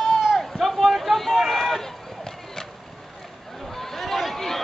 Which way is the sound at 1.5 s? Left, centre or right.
Centre.